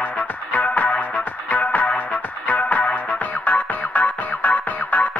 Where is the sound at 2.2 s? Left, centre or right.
Left.